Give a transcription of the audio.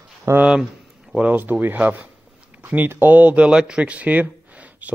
What else do we have? We need all the electrics here. So